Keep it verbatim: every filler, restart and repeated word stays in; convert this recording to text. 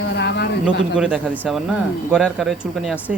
আবার নতুন করে দেখা দিচ্ছে আবার না? ঘরে আর কারো চুলকানি আছে?